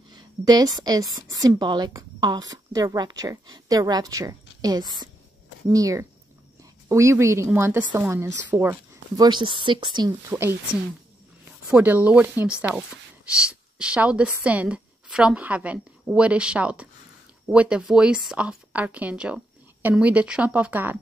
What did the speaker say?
This is symbolic of the rapture. The rapture is near. We read in 1 Thessalonians 4, verses 16 to 18. For the Lord himself shall descend from heaven with a shout, with the voice of archangel, and with the trump of God.